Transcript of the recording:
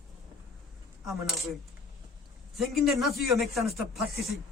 Amına koyayım. Zenginler nasıl yiyor McDonald's'ta patatesi?